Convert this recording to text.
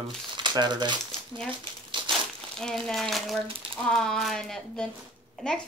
Saturday. Yep. And then we're on the next.